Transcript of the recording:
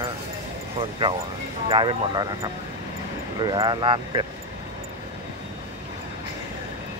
โซนเก่าย้ายไปหมดแล้วนะครับ เหลือร้านเป็ด